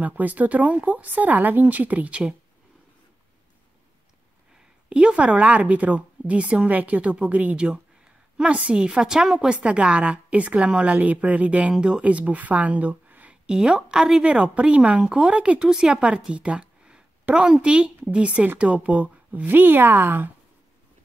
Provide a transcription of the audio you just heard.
Questo tronco sarà la vincitrice. Io farò l'arbitro, disse un vecchio topo grigio. Ma sì, facciamo questa gara, esclamò la lepre ridendo e sbuffando. Io arriverò prima ancora che tu sia partita. Pronti? Disse il topo. Via!